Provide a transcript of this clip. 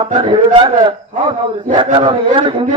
ಅಂತ ಹೇಳಿದಾಗ ಹೌದ್ ಹೌದ್ರಿ. ಯಾಕಂದ್ರೆ ಏನು ಹಿಂದಿನ.